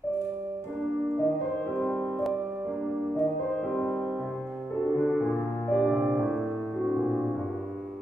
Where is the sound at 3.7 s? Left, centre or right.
Left.